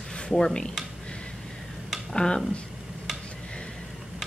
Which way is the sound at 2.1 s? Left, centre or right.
Centre.